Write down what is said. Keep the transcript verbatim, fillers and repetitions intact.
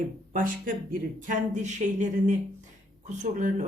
Başka biri kendi şeylerini, kusurlarını.